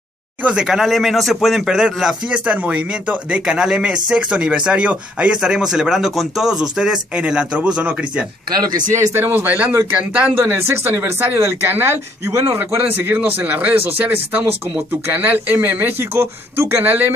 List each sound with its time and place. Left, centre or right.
0.4 s speech: right
0.7 s speech: centre
2.4 s speech: right
5.4 s speech: centre
9.1 s speech: right
10.4 s speech: right